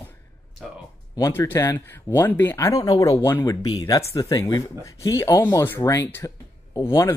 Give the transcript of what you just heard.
Uh-oh. 1 through 10. 1 being, I don't know what a 1 would be. That's the thing. He almost ranked one of